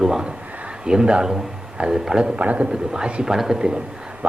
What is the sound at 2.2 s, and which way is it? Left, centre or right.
Speech, right.